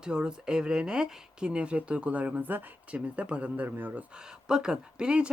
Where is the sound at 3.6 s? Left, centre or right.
Right.